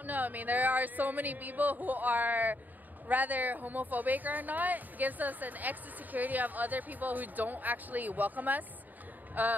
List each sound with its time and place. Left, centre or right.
0.0 s speech: right